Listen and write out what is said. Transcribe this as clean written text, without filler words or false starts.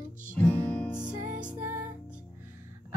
Chances that.